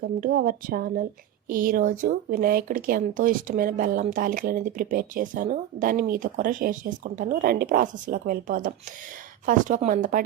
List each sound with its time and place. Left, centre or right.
0.0 s speech: right